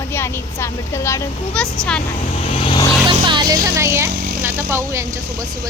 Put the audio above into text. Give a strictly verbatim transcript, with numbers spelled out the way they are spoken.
आणि इथचं आंबेडकर गार्डन खूपच छान आहे. मी पण पाहिलेलं नाही आहे, पण आता पाहू यांच्यासोबत सोबत.